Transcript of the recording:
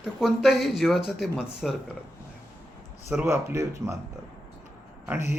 तर कोणत्याही जीवाचा ते मत्सर करत नाही, सर्व आपलेच मानतात. आणि ही.